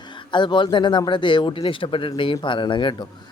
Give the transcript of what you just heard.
അതുപോലെ തന്നെ നമ്മുടെ ദേവൂട്ടിനെ ഇഷ്ടപ്പെട്ടിട്ടുണ്ടെങ്കിൽ പറയണം കേട്ടോ.